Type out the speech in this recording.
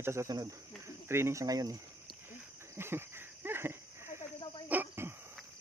Sa susunod. Training siya ngayon eh.